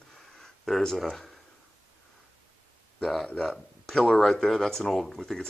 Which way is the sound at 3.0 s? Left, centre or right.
Centre.